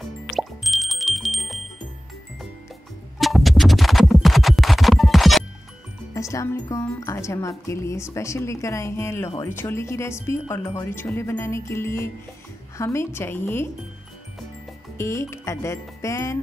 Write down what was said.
अस्सलाम वालेकुम। आज हम आपके लिए स्पेशल लेकर आए हैं लाहौरी छोले की रेसिपी। और लाहौरी छोले बनाने के लिए हमें चाहिए एक अदद पैन।